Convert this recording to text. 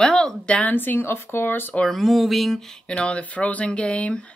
Well, dancing, of course, or moving, you know, the Frozen game.